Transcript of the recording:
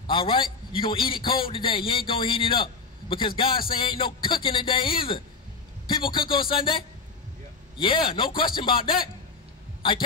All right? You going to eat it cold today. You ain't going to heat it up. Because God say ain't no cooking today either. People cook on Sunday? Yeah, no question about that. I